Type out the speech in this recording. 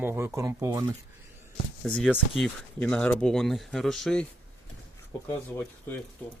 Корумпованих зв'язків і награбованих грошей показувати, хто є хто.